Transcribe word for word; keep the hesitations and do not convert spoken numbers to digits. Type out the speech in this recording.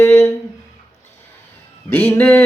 দিনে।